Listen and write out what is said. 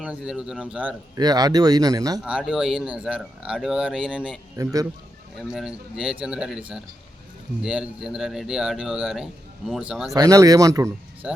నుంచి తిరుగుతున్నాం సార్. ఏ RDO ఈయననేనా? RDO ఈయనే సార్, ఆర్డీఓ గారు ఈయననే. ఏం పేరు? జయచంద్రారెడ్డి సార్, జయచంద్రారెడ్డి ఆర్డీఓ గారే. 3 సంవత్సరాలు. ఫైనల్గా ఏమంటుండు? సార్?